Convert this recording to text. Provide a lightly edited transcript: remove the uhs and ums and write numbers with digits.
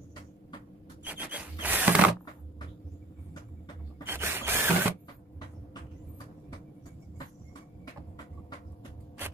(no speech)